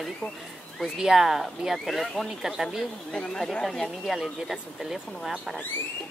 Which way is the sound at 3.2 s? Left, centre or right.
Centre.